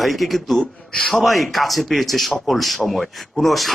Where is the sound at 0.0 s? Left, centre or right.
Centre.